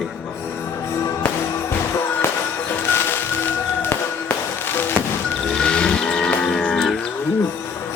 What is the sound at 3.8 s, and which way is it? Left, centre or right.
Music, left.